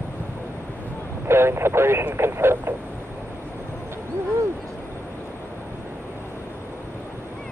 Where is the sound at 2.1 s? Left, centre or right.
Right.